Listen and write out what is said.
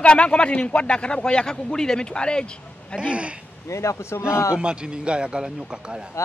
Gamba Uncle Martin nkwadde akatabo ko yakakugulira emitwalo egi. Agimpa. Ngenda kusoma. Uncle Martin ng'ayagala nnyo kakala.